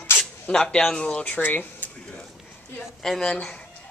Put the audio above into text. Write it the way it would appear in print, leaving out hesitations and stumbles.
Knock down the little tree. Yeah. And then.